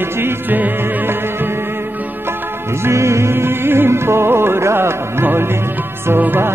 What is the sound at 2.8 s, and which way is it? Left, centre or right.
Music, right.